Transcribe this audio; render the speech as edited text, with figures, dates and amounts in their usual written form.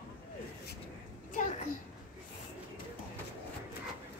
Chocolate.